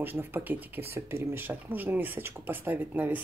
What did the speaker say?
Можно в пакетике все перемешать. Можно мисочку поставить на вес.